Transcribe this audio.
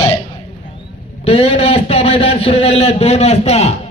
2 वाजता मैदान सुरू झालेलं आहे. 2 वाजता.